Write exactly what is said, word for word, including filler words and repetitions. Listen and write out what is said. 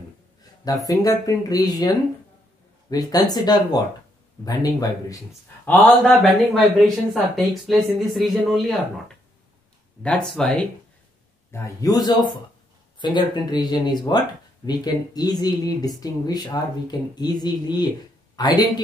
The fingerprint region will consider what? Bending vibrations. All the bending vibrations are takes place in this region only or not? That's why the use of fingerprint region is what? We can easily distinguish or we can easily identify.